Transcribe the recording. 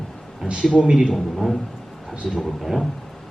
한 15mm 정도만 값을 줘볼까요?